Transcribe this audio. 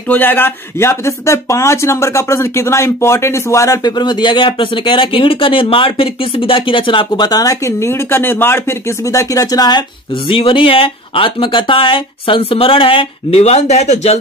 हो जाएगा। यहाँ पे देख सकते हैं 5 नंबर का प्रश्न कितना इंपॉर्टेंट इस वायरल पेपर में दिया गया है। प्रश्न कह रहा है कि नीड़ का निर्माण फिर किस विधा की रचना, आपको बताना है कि नीड़ का निर्माण फिर किस विधा की रचना है। जीवनी है, आत्मकथा है, संस्मरण है, निबंध है। तो जल्दी।